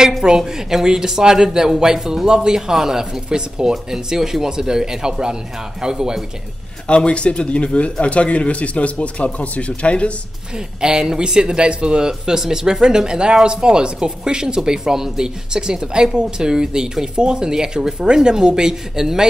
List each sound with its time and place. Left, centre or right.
0.2 s speech: centre
7.1 s speech: left
10.8 s speech: centre
12.1 s speech: centre